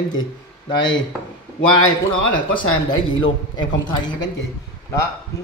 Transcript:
Anh chị. Đây, quai của nó là có sao em để gì luôn, em không thay ha các anh chị. Đó.